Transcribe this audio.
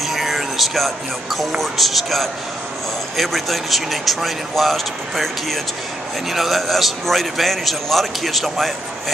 Here that's got, you know, courts, it's got everything that you need training-wise to prepare kids. And, you know, that's a great advantage that a lot of kids don't have.